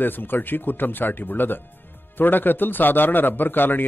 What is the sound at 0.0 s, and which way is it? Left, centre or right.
A man's voice, left.